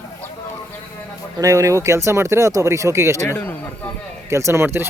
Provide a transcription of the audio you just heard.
ಅಣ್ಣ, ಇವು ನೀವು ಕೆಲಸ ಮಾಡ್ತೀರಾ ಅಥವಾ ಬರೀ ಶೋಕಿಗೆ ಅಷ್ಟೇ? ಕೆಲಸನ ಮಾಡ್ತೀರಾ?